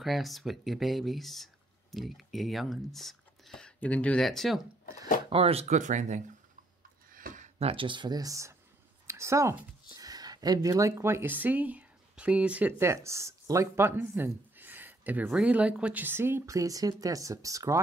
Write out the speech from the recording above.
Crafts with your babies, your young'uns. You can do that too. Or it's good for anything. Not just for this. So, if you like what you see, please hit that like button. And if you really like what you see, please hit that subscribe.